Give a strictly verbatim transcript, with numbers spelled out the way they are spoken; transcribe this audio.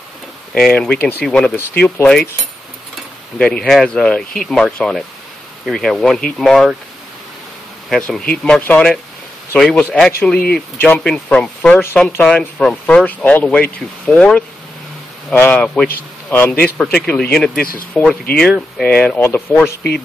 And we can see one of the steel plates that it has uh, heat marks on it. Here we have one heat mark, has some heat marks on it. So it was actually jumping from first, sometimes from first all the way to fourth, uh, which on this particular unit, this is fourth gear, and on the four speed.